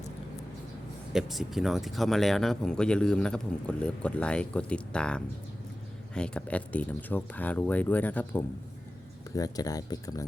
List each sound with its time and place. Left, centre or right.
1.1 s speech: centre